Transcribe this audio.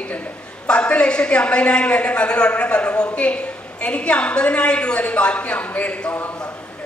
10,50,000 രൂപ എന്റെ മകൾ ഉടനെ പറഞ്ഞു, ഓക്കെ എനിക്ക് 50,000 രൂപ മതി, ബാക്കി അമ്മ എടുത്തോളാം പറഞ്ഞു.